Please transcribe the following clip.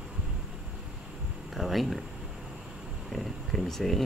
Esta vaina. Kay miseria.